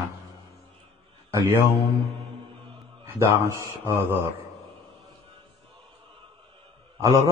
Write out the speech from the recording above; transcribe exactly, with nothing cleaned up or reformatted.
اليوم أحد عشر آذار. على.